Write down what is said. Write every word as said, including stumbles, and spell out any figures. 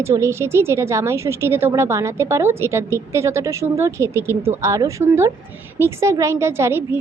চলে এসেছি, যেটা জামাই ষষ্ঠীতে তোমরা বানাতে পারো। এটা দেখতে যতটা সুন্দর, খেতে কিন্তু আরও সুন্দর। মিক্সার গ্রাইন্ডার জারে।